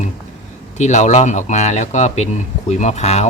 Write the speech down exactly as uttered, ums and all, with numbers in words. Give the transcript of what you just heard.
ที่เราร่อนออกมาแล้วก็เป็นขุยมะพร้าว